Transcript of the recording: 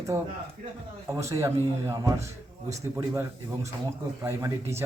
তো অবশ্যই আমি আমার উস্তি পরিবার এবং সমগ্র প্রাইমারি টিচার।